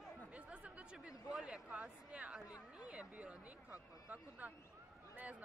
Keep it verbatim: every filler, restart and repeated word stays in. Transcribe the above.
Mislila sam da će biti bolje kasnije, ali nije bilo nikako, tako da ne znam.